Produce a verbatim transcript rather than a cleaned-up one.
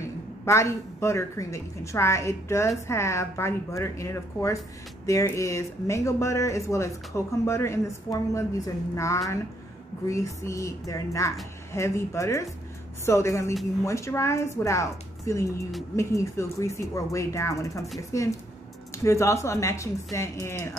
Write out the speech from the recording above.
Body butter cream that you can try. It does have body butter in it, of course. There is mango butter as well as kokum butter in this formula. These are non-greasy, they're not heavy butters, so they're gonna leave you moisturized without feeling you, making you feel greasy or weighed down when it comes to your skin. There's also a matching scent in